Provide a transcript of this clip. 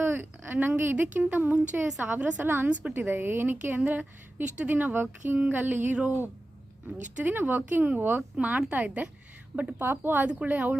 ನನಗೆ ಇದಕ್ಕಿಂತ ಮುಂಚೆ ಸಾವಿರ ಸಲ ಅನಿಸ್ಬಿಟ್ಟಿದೆ. ಏನಕ್ಕೆ ಅಂದರೆ ಇಷ್ಟು ದಿನ ವರ್ಕಿಂಗಲ್ಲಿ ಇರೋ, ಇಷ್ಟು ದಿನ ವರ್ಕ್ ಮಾಡ್ತಾಯಿದ್ದೆ. ಬಟ್ ಪಾಪು ಆದ ಕೂಡಲೇ ಅವಳು.